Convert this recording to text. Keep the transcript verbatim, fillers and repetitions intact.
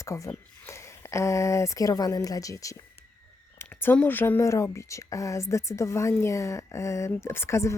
E, skierowanym dla dzieci. Co możemy robić? E, zdecydowanie wskazywać.